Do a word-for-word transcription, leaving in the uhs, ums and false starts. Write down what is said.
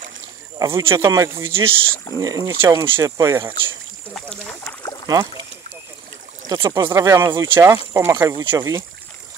A wójcio Tomek, widzisz, nie, nie chciał mu się pojechać. No. To co, pozdrawiamy wójcia. Pomachaj wójciowi.